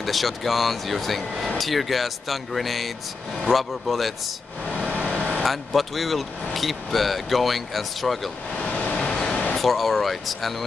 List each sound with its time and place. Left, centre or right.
0.0 s speech: centre
4.6 s vehicle: left
5.4 s speech: centre
8.5 s vehicle: left
8.9 s vehicle: left
9.6 s speech: centre